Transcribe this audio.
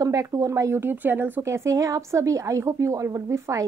Welcome back to on my YouTube channel. So कैसे हैं आप सभी? I hope you all would be fine.